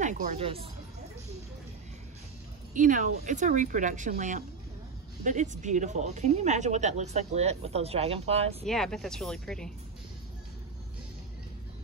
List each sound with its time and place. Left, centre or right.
0.0 s speech: right
2.7 s speech: right
8.6 s speech: centre